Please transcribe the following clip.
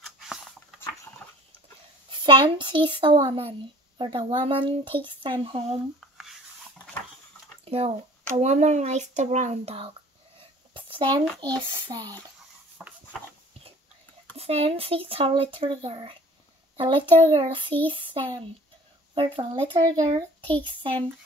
Sam sees the woman, or the woman takes Sam home. No, the woman likes the brown dog. Sam is sad. Sam sees a little girl. The little girl sees Sam. Where the little girl takes Sam.